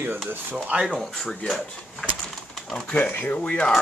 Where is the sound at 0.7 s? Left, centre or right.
Right.